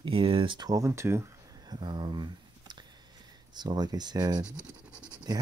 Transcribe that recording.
is 12 and 2. So like I said, they